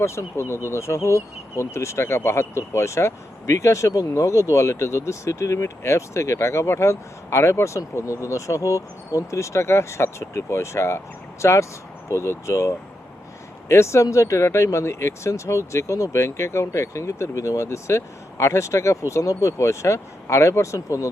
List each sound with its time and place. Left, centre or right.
0.0 s speech: left